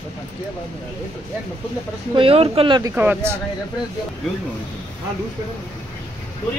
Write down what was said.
कोई और कलर दिखाओ अच्छा। हाँ, लूज।